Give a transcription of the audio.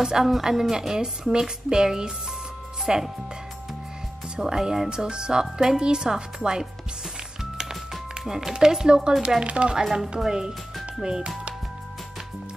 Tapos, ang ano niya is mixed berries scent. So, ayan. So, 20 soft wipes. Ayan. Ito is local brand to, ang alam ko eh. Wait.